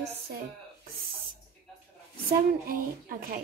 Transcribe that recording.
6, 7, 8. Okay.